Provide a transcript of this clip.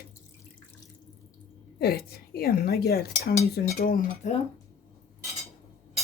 Evet, yanına geldi. Tam yüzünü dolmadı.